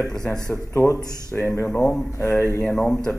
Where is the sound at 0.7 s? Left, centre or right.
Left.